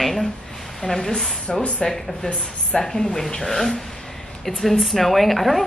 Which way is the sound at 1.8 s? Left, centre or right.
Left.